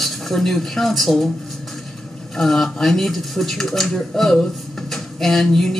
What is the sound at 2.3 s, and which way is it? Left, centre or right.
Speech, centre.